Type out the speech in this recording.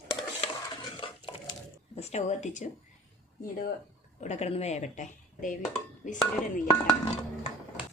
അപ്പോൾ സ്റ്റൗ കത്തിച്ചു. ഇനി ഇത് ഇവിടെ കിടന്ന് വേവട്ടെ. ദേവി വിസിലിടുന്നില്ല കേട്ടോ.